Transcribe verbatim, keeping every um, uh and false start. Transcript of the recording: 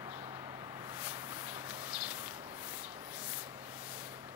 (no speech)